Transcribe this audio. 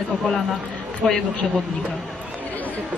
Kolana swojego przewodnika.